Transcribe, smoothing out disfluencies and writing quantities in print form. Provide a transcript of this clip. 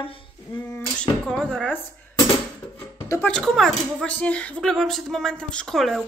Szybko, zaraz. Do paczkomatu, bo właśnie w ogóle byłam przed momentem w szkole.